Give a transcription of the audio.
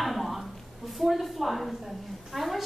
Before the flood. I want